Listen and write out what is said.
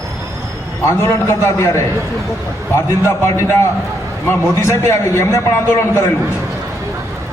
આંદોલન કરતા ત્યારે ભારતીય જનતા પાર્ટીના માં મોદી સાહેબ આવી ગયા, એમણે પણ આંદોલન કરેલું છે.